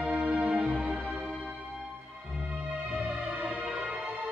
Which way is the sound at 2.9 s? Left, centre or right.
Right.